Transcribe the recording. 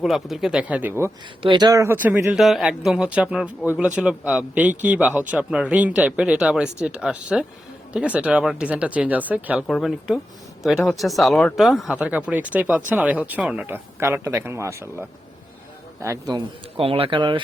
আপনাদেরকে দেখায় দেব। তো এটার হচ্ছে মিডিলটা একদম হচ্ছে আপনার ওইগুলো ছিল বেকি বা হচ্ছে আপনার রিং টাইপের, এটা আবার স্ট্রেট আসছে, ঠিক আছে। এটার আবার ডিজাইনটা চেঞ্জ আছে, খেয়াল করবেন একটু। তো এটা হচ্ছে সালোয়ারটা, হাতার কাপড় এক্সট্রাই পাচ্ছেন। আর এই হচ্ছে ওড়নাটা, কালারটা দেখেন মাশাআল্লাহ, একদম কমলা কালারের।